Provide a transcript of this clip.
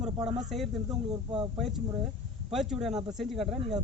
முறை பாடமாக செய்கிறதுன்றது உங்களுக்கு ஒரு பயிற்சி முறையை நான் இப்போ செஞ்சு காட்டுறேன். நீங்கள்.